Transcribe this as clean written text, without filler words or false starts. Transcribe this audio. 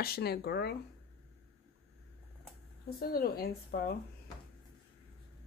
It, girl. Just a little inspo.